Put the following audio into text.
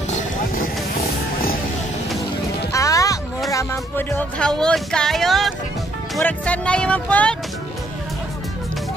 Ah, mura man pud og hawod kayo. Murag sanay man pud.